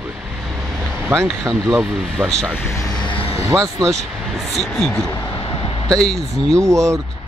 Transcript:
Bank Handlowy w Warszawie. Własność Citigroup, tej z New World.